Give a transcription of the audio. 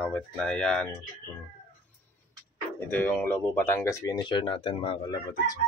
Wet na yan. Ito yung Lobo Batangas finisher natin, mga kalapatids.